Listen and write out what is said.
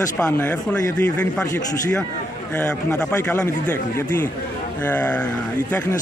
Δεν σπάνε εύκολα γιατί δεν υπάρχει εξουσία που να τα πάει καλά με την τέχνη. Γιατί οι τέχνες